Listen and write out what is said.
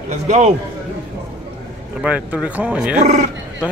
Let's go. Everybody threw the coin, yeah.